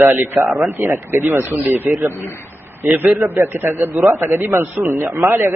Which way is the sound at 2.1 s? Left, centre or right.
Left.